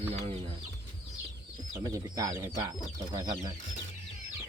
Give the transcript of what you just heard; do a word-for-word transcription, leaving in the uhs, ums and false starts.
น้องนี่นะ มันไม่จะไปกล้าเลยให้ป้าต่อไปทำนั้น